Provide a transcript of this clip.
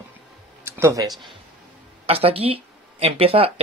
Entonces, hasta aquí empieza.